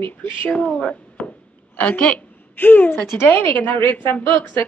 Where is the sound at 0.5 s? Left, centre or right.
Left.